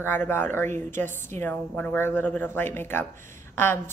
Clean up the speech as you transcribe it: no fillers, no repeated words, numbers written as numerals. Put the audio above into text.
Forgot about, or you just, you know, want to wear a little bit of light makeup.